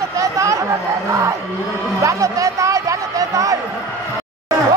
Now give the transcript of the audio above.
เตะตาย ดันเตะตายดันเตะตาย